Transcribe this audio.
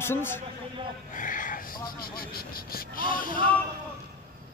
Musunuz?